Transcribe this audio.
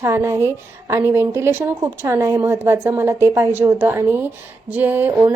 छान आहे आणि व्हेंटिलेशन खूप छान आहे. महत्त्वाचं मला ते पाहिजे होतं. आणि जे ओनर.